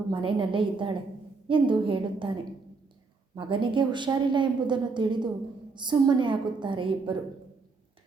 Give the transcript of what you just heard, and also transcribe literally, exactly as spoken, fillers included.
ಮನೆಯಲ್ಲೇ ಇದ್ದಾಳೆ ಎಂದು ಹೇಳುತ್ತಾನೆ. ಮಗನಿಗೆ ಹುಷಾರಿಲ್ಲ ಎಂಬುದನ್ನು ತಿಳಿದು ಸುಮ್ಮನೆ ಆಗುತ್ತಾರೆ ಇಬ್ಬರು.